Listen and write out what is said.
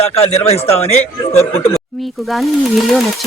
దాకా నిర్వహిస్తామని కోరుకుంటూ. మీకు గాని ఈ వీడియో నచ్చి.